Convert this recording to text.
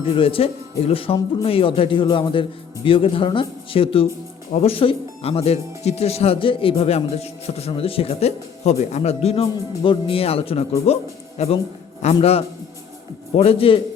রয়েছে, এগুলো সম্পূর্ণ এই অধ্যায়টি হলো আমাদের বিয়োগের ধারণা, সেহেতু অবশ্যই আমাদের চিত্রের সাহায্যে এইভাবে আমাদের ছোট সময় শেখাতে হবে। আমরা 2 নম্বর নিয়ে আলোচনা করব এবং আমরা পরে যে